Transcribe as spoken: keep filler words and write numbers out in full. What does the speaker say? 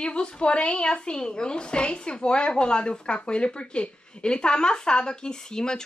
Porém, assim, eu não sei se vou rolar de eu ficar com ele, porque ele tá amassado aqui em cima, tipo,